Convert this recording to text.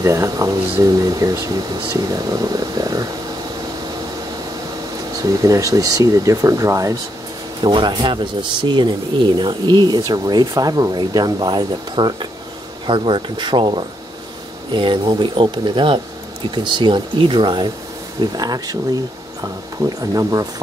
That I'll zoom in here so you can see that a little bit better. So you can actually see the different drives. And what I have is a C and an E. Now E is a RAID 5 array done by the PERC hardware controller. And when we open it up, you can see on E drive, we've actually put a number of